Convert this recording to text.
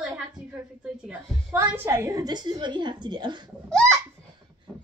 They have to be perfectly together. Well, let me show you. This is what you have to do. What?